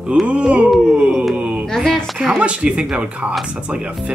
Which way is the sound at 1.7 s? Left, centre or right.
Centre.